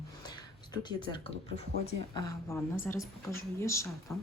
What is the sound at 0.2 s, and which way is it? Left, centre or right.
Speech, centre.